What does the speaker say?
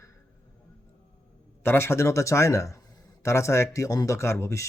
তারা স্বাধীনতা চায় না, তারা চায় একটি অন্ধকার ভবিষ্যৎ।